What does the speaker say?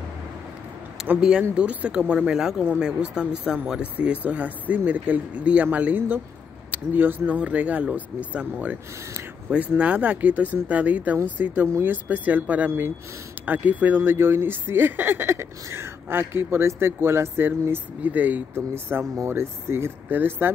Bien dulce como mermelada, como me gusta, mis amores. Sí, eso es así. Mire que el día más lindo Dios nos regaló, mis amores. Pues nada, aquí estoy sentadita en un sitio muy especial para mí. Aquí fue donde yo inicié. Aquí por esta escuela hacer mis videitos, mis amores. Sí, ustedes saben.